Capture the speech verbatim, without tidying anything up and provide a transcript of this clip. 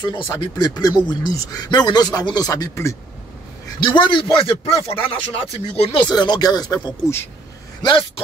Wey no sabi play, play, make we lose. Make we know say na we no sabi play. The way these boys dey play for that national team, you go know say they no get respect for coach. Let's.